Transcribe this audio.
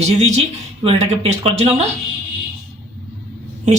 ভিজিয়ে দিয়েছি। এবার এটাকে পেস্ট করার জন্য আমরা।